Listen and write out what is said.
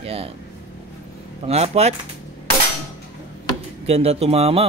Yan. Pangapat. Ganda tumama.